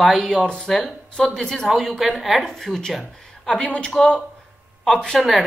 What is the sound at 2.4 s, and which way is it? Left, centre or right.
Speech, centre.